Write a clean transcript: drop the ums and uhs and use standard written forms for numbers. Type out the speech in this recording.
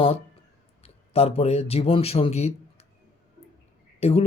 তারপরে জীবন সঙ্গীত, এগুলো।